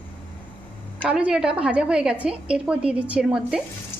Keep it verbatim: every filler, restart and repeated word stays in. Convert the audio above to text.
কালো জিরাটা ভাজা হয়ে গেছে, এরপর দিয়ে দিচ্ছি এর মধ্যে।